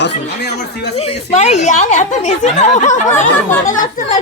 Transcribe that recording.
আমি আমার সিবাসের থেকে মানে ইয়াং এত বেশি বলা যাচ্ছে না।